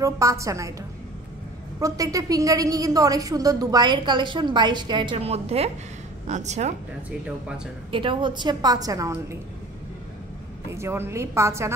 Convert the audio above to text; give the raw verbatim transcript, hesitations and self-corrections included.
পাঁচ আনা এটা। প্রত্যেকটা ফিঙ্গারিংই কিন্তু অনেক সুন্দর, দুবাইয়ের কালেকশন বাইশ ক্যারেটের মধ্যে। আচ্ছা, এটাও পাঁচ আনা। এটাও হচ্ছে পাঁচ আনা অনলি। এই যে অনলি পাঁচ আনা।